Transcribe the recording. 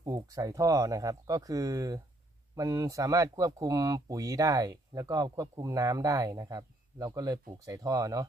ปลูกใส่ท่อนะครับ ก็คือ มันสามารถควบคุมปุ๋ยได้ แล้วก็ควบคุมน้ำได้นะครับ เราก็เลยปลูกใส่ท่อเนาะ